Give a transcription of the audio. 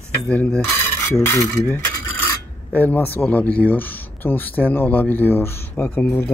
Sizlerin de gördüğü gibi elmas olabiliyor, tungsten olabiliyor. Bakın burada.